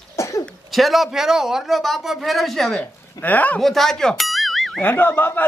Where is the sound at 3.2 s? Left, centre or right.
Left.